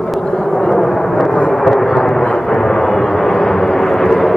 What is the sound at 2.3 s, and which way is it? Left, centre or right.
Vehicle, centre.